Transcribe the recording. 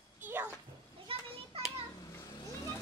Iyo. Halika, bili tayo. Bili na.